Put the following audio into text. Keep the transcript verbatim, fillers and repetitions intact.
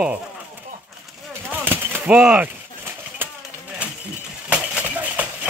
Fuck!